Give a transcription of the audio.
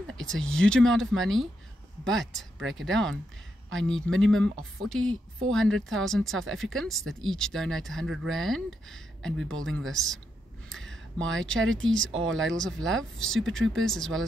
It's a huge amount of money, but break it down. I need minimum of 400,000 South Africans that each donate 100 Rand, and we're building this. My charities are Ladles of Love, Super Troopers, as well as